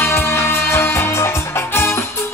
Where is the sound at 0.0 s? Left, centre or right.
Left.